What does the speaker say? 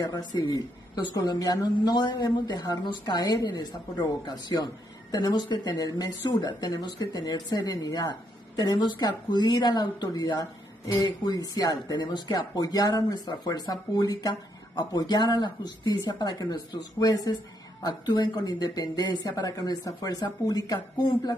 Guerra civil. Los colombianos no debemos dejarnos caer en esta provocación. Tenemos que tener mesura, tenemos que tener serenidad, tenemos que acudir a la autoridad judicial, tenemos que apoyar a nuestra fuerza pública, apoyar a la justicia para que nuestros jueces actúen con independencia, para que nuestra fuerza pública cumpla.